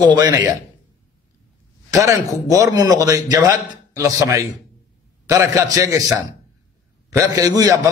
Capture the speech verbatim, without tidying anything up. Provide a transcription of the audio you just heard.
Hubaynayaan. Qaranku goormuu noqday jabhad la sameeyo? Qarankaad sheegaysaan reerka igu yaab.